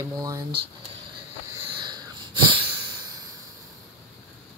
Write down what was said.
Lines.